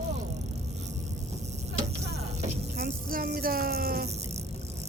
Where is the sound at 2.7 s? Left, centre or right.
Right.